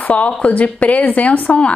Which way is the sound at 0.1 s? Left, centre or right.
Left.